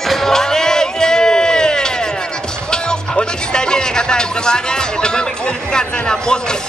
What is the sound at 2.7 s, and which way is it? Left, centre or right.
A man's voice, centre.